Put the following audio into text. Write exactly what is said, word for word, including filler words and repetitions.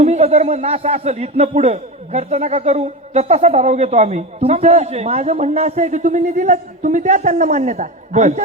तुमचं जर मग नास असेल इथनं पुढं खर्च नका करू तर तसा ठराव घेतो आम्ही. संपला विषय. तुमचं माझं म्हणणं असं आहे की तुम्ही निधीला तुम्ही द्या त्यांना मान्यता. बर. आमच्या.